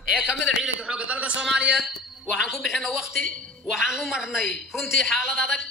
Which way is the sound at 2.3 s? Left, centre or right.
Centre.